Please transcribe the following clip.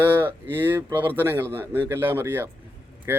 ഈ പ്രവർത്തനങ്ങൾ നിങ്ങൾക്കെല്ലാം അറിയാം.